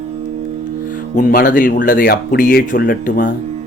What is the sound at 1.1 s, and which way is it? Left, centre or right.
Speech, left.